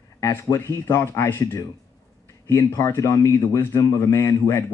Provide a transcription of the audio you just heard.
Asked what he thought I should do. He imparted on me the wisdom of a man who had